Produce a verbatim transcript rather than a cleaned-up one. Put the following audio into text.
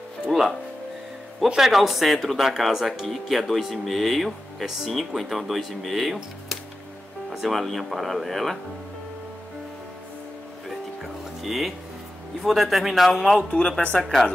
O lar. Vou pegar o centro da casa aqui, que é dois e meio, é cinco, então dois e meio. Fazer uma linha paralela, vertical aqui. E vou determinar uma altura para essa casa.